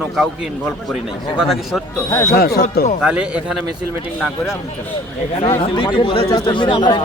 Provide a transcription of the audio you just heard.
কাউকে ইনভলভ করি নাই, এ কথা কি সত্য? হ্যাঁ, সত্য। তাহলে এখানে মিছিল মিটিং না করে আপনি চলে যান।